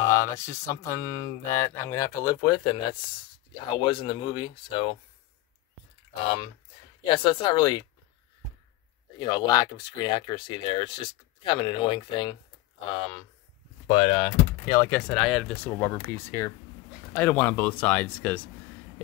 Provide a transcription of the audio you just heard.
That's just something that I'm gonna have to live with, and that's how it was in the movie. So, yeah, so it's not really, you know, a lack of screen accuracy there. It's just kind of an annoying thing. But yeah, like I said, I added this little rubber piece here. I added one on both sides because